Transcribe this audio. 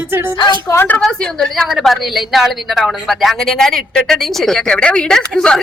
Controversy ഒന്നുമില്ല, ഞാൻ അങ്ങനെ പറഞ്ഞില്ല ഇന്ന ആള് വിന്നർ ആവണമെന്ന് പറഞ്ഞു. അങ്ങനെ എങ്ങനെ ഇട്ടിട്ടുണ്ടെങ്കിൽ ശരിയാക്കാം. എവിടെയാ വീട്?